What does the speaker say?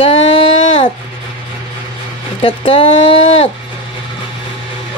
Kat! Kat, kat!